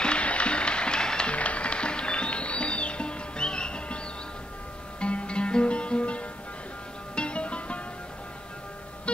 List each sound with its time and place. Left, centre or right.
0.0 s music: left
1.3 s music: left
5.0 s music: left